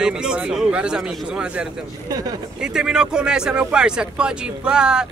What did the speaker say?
MC, vários amigos, 1 a 0 também. Quem terminou começa, meu parça. Pode ir pá.